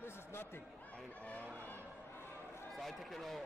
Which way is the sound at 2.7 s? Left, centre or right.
Centre.